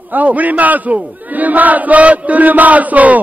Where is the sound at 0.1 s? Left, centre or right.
Right.